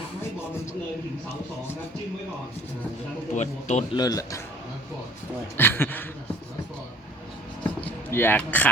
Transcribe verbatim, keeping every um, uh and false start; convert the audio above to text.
ให้บอลมันเลยไปถึงเสาสองครับจิ้มไว้ก่อน ปวดตดเลยแหละ อยาก